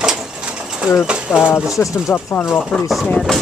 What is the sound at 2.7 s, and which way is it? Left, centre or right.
Speech, centre.